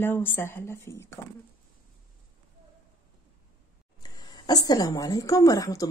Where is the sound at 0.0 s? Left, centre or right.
Centre.